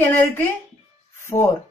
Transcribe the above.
என்ன இருக்கு? 4.